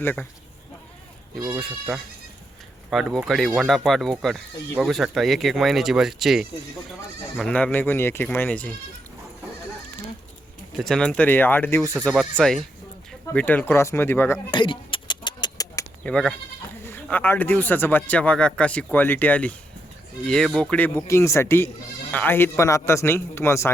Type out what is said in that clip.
का? हे बघू शकता, पाठ बोकड आहे, वंडा पाठ बोकड बघू शकता. एक एक महिन्याची बच्चे, म्हणणार नाही कोणी एक एक महिन्याची. त्याच्यानंतर हे 8 दिवसाचा बच्चा आहे, बिटल क्रॉसमध्ये बघा. हे बघा, 8 दिवसाचा बच्चा बघा, कशी क्वालिटी आली. हे बोकडे बुकिंगसाठी आहेत, पण आत्ताच नाही तुम्हाला सांग.